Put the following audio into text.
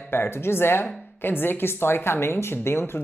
Perto de zero, quer dizer que historicamente, dentro